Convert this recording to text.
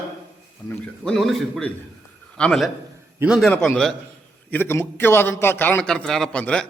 ಒಂದು ನಿಮಿಷ, ಒಂದು ನಿಮಿಷ, ಇದು ಕೊಡಿ ಇಲ್ಲಿ. ಆಮೇಲೆ ಇನ್ನೊಂದೇನಪ್ಪ ಅಂದರೆ, ಇದಕ್ಕೆ ಮುಖ್ಯವಾದಂಥ ಕಾರಣಕರ್ತರು ಯಾರಪ್ಪ ಅಂದರೆ.